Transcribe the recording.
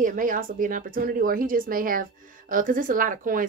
It may also be an opportunity, or he just may have, because it's a lot of coins.